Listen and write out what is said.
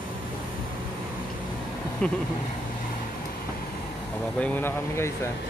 Babay muna kami guys ha.